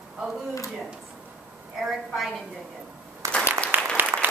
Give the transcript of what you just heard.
Illusions, Eric Feinendegen.